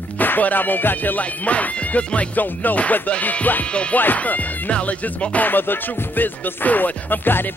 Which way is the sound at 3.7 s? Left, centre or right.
Left.